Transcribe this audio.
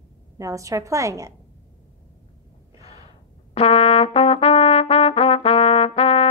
Now let's try playing it.